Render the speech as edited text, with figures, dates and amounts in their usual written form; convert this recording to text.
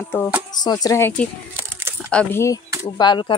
तो सोच रहे हैं कि अभी उबाल कर।